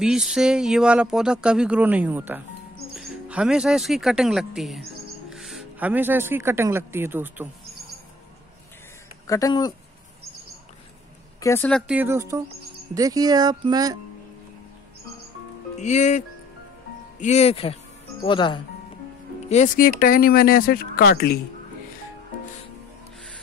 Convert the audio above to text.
बीज से ये वाला पौधा कभी ग्रो नहीं होता, हमेशा इसकी कटिंग लगती है, हमेशा इसकी कटिंग लगती है दोस्तों। कटिंग कैसे लगती है दोस्तों, देखिए आप, मैं ये एक है पौधा है, ये इसकी एक टहनी मैंने ऐसे काट ली।